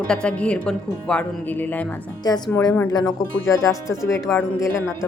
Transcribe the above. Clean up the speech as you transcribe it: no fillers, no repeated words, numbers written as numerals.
पोटाचा घेर पण खूप वाढून गेलेला आहे माझा. त्याचमुळे म्हटलं नको पूजा, जास्तच वेट वाढून गेलं ना तर.